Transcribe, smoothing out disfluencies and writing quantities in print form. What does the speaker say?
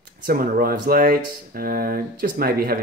Someone arrives late, just maybe having